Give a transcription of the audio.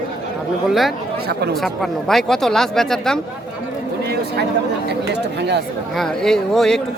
আপনি বললেন 56। 56। ভাই, কত লাস্ট বেচার দাম? উনি 60 দাম, এক লেজটা ভাঙা আছে। হ্যাঁ, এই ও একটু।